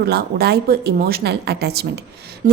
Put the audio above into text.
ഉടായ്പ് emotional attachment.